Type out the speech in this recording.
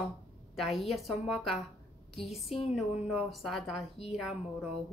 Daiya somwaka kisi nuno sadahira moro.